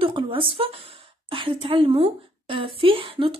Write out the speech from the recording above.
صندوق الوصف راح تتعلموا فيه نطق.